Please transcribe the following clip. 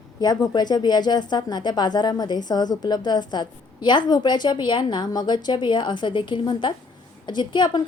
या भोपळ्याच्या बिया ज्या असतात ना, त्या बाजारामध्ये सहज उपलब्ध असतात. याच भोपळ्याच्या बियांना मगजच्या बिया असं देखील म्हणतात. जितके आपण